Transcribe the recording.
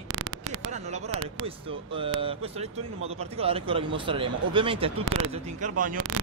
che faranno lavorare questo alettone in un modo particolare che ora vi mostreremo. Ovviamente è tutto realizzato in carbonio.